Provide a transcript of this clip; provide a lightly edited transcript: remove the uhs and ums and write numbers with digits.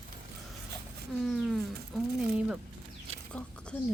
โอ้ในนี้แบบ ก็ขึ้น